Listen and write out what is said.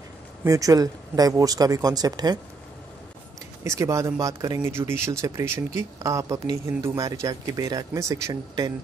Mutual divorce का भी concept है। इसके बाद हम बात करेंगे जुडिशियल सेपरेशन की। आप अपनी हिंदू मैरिज एक्ट के बेर एक्ट में सेक्शन 10।